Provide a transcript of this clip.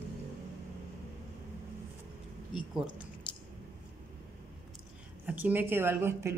Y corto. Aquí me quedó algo